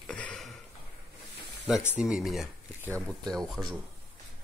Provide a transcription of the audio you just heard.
Так, сними меня, как будто я ухожу.